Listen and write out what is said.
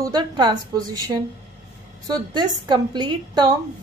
Do the transposition. So this complete term